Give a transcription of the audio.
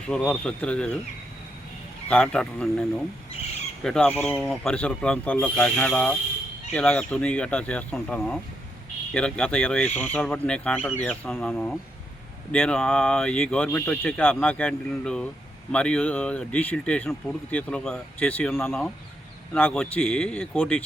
Suravarapu Satyaraju contractor. నేను పిఠాపురం పరిసర ప్రాంతాల్లో కాకినాడ ఇలాగ తుని గట్టా చేస్తుంటాను. గత 25 సంవత్సరాల బట్టి నేను కాంట్రాక్ట్ చేస్తున్నాను. నేను ఈ గవర్నమెంట్ వచ్చాక అన్నా క్యాంటీన్లు మరియు డీసిల్టేషన్ పూడిక తీతలు చేసి ఉన్నాను. నాకు వచ్చి కోటి.